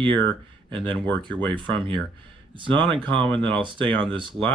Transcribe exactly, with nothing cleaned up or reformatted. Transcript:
Here and then work your way from here. It's not uncommon that I'll stay on this last.